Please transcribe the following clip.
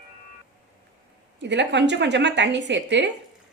இதில் கொஞ்சம் கொஞ்சமாக தண்ணி சேர்த்து.